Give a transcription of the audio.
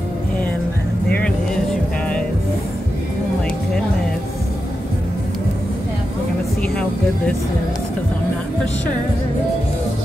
And there it is, you guys. Oh my goodness. We're gonna see how good this is because I'm not for sure.